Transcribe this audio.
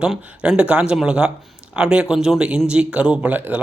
2 காஞ்ச மிளகா, அப்படியே கொஞ்சோண்டு இஞ்சி, கருவேப்பிலை இதெல்லாம்.